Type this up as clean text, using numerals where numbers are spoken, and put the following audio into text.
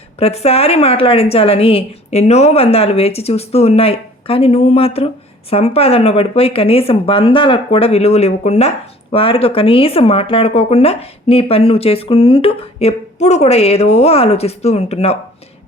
ప్రతిసారి మాట్లాడించాలని ఎన్నో బంధాలు వేచి చూస్తూ ఉన్నాయి. కానీ నువ్వు మాత్రం సంపాదనలో పడిపోయి కనీసం బంధాలకు కూడా విలువలు ఇవ్వకుండా, వారితో కనీసం మాట్లాడుకోకుండా నీ పని నువ్వు చేసుకుంటూ ఎప్పుడు కూడా ఏదో ఆలోచిస్తూ ఉంటున్నావు.